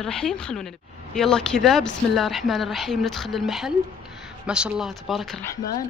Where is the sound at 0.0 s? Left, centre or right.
Centre.